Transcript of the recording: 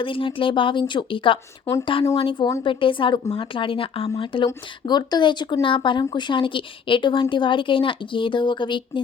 వదిలినట్లే భావించు, ఇక ఉంటాను అని ఫోన్ పెట్టేశాడు. మాట్లాడిన ఆ మాటలు గుర్తు తెచ్చుకున్న పరంకుశానికి ఎటువంటి వాడికైనా ఏదో ఒక వీక్నెస్.